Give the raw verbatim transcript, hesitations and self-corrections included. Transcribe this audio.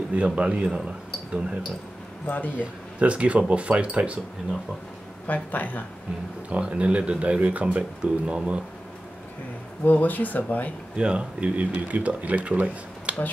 You have barley or not lah? Don't have, right? Barley, yeah. Just give about five types of enough. Uh. Five type, huh? Mm. Oh, and then let the diarrhea come back to normal. Okay. Will, will she survive? Yeah, if, if you give the electrolytes. But.